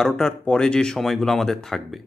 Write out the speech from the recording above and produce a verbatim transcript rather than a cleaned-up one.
বারোটার পরে যে সময়গুলো আমাদের থাকবে।